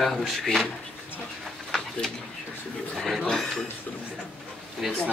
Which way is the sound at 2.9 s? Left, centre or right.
Centre.